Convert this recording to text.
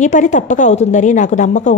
ఈ పని తప్పక అవుతుందని నాకు నమ్మకం.